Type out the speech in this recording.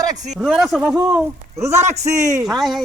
রাখছি। রোজা রাখছো বাবু? রোজা রাখছি। High high.